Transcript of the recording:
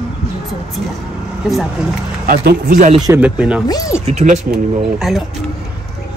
Sorti là. Je vous appelle. Ah, donc vous allez chez un mec maintenant? Oui. Je te laisse mon numéro. Alors.